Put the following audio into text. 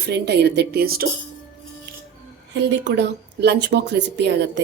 ಡಿಫ್ರೆಂಟಾಗಿರುತ್ತೆ taste, healthy ಕೂಡ, lunch box recipe ಆಗುತ್ತೆ.